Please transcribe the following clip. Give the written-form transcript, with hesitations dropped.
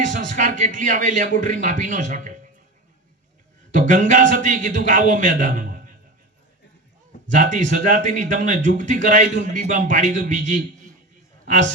સંસ્કાર કેટલી આવે લેબોરેટરી માપી ન શકે. તો ગંગા સતી કીધું કે આવો મેદાનમાં, જાતિ સજાતીની તમને જુગતી કરાવી દઉં, બીબામ પાડી દઉં બીજી. આ.